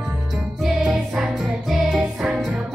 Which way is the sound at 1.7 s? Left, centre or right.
Centre.